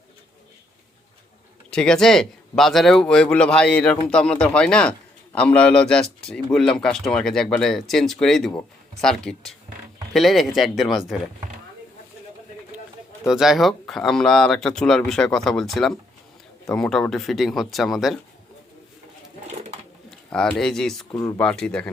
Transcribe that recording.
ঠিক আছে, বাজারেও ওই বললো ভাই এরকম তো আমাদের হয় না, আমরা হলো জাস্ট বললাম কাস্টমারকে যে একবারে চেঞ্জ করেই দিব সার্কিট, ফেলেই রেখেছে 1-1.5 মাস ধরে। তো যাই হোক, আমরা আর একটা চুলার বিষয়ে কথা বলছিলাম। তো মোটামুটি ফিটিং হচ্ছে আমাদের। আর এই যে স্ক্রুর বাটি দেখেন।